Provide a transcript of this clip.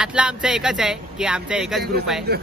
आतला आमचा एकच आहे की आमचा एकच ग्रुप आहे.